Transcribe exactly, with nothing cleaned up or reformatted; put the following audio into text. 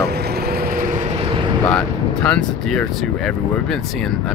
But tons of deer too everywhere. We've been seeing, I